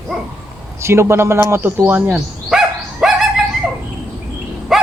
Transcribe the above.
Sino ba naman ang matutuwa niyan?